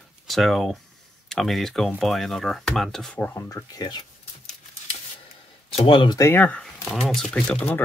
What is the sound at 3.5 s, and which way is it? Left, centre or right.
Speech, left.